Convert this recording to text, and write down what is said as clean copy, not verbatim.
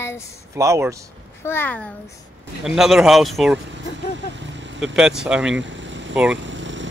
Flowers. Flowers. Another house for the pets, I mean, for.